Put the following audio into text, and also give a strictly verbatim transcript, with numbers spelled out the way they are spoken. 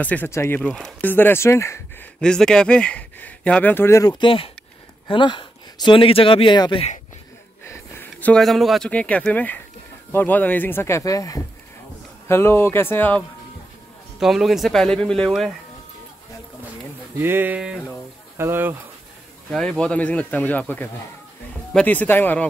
से सच्चाई है bro. This is the restaurant, this is the cafe. यहाँ पे हम थोड़ी देर रुकते हैं, है ना, सोने की जगह भी है यहाँ पे। सो गाइस हम लोग आ चुके हैं कैफ़े में और बहुत अमेजिंग सा कैफ़े है। हेलो, कैसे हैं आप? तो हम लोग इनसे पहले भी मिले हुए हैं। ये हेलो यार, ये बहुत अमेजिंग लगता है मुझे आपका कैफ़े। मैं तीसरी टाइम आ रहा हूँ।